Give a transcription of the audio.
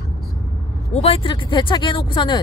오바이트를 이렇게 대차게 해놓고서는.